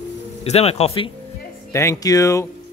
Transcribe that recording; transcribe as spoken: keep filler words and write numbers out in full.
Is that my coffee? Yes. Thank you.